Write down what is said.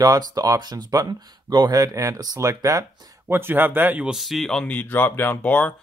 Dots, the options button. Go ahead and select that. Once you have that, you will see on the drop down bar